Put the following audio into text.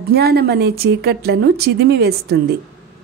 అజ్ఞానమనే చీకట్లను చిదిమివేస్తుంది.